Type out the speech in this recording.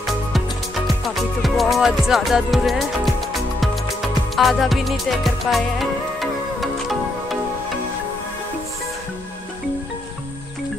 अभी तो बहुत ज़्यादा दूर है, आधा भी नहीं तय कर पाए हैं।